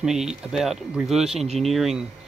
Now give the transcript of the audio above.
Me about reverse engineering.